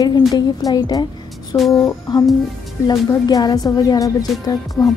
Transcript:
1.5 घंटे की फ़्लाइट है, सो हम लगभग 11 सवा 11 बजे तक वहाँ।